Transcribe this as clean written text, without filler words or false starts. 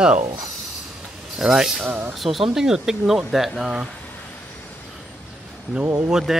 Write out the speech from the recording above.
Alright, so something to take note that you know, over there.